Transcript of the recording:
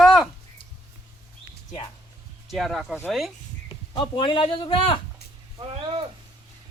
ચાર. ચાર રાખો છો એમ? હા, પાણી લાવજો છોકરા.